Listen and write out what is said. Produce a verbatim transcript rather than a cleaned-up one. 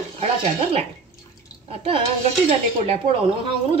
अळाशा धरलें. आतां गट्टी जाली कुडल्या पळोवन हांव.